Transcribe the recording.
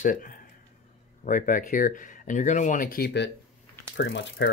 Sit right back here, and you're going to want to keep it pretty much parallel.